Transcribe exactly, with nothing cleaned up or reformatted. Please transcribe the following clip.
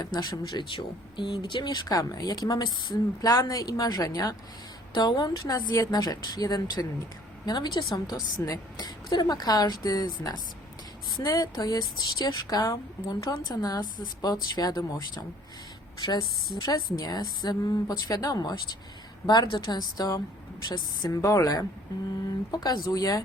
W naszym życiu i gdzie mieszkamy, jakie mamy plany i marzenia, to łączy nas jedna rzecz, jeden czynnik. Mianowicie są to sny, które ma każdy z nas. Sny to jest ścieżka łącząca nas z podświadomością. Przez, przez nie podświadomość bardzo często przez symbole pokazuje,